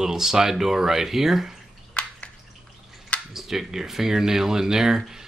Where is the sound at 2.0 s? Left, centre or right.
Left.